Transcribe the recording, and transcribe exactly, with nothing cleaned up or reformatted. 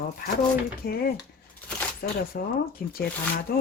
바로 이렇게 썰어서 김치에 담아도.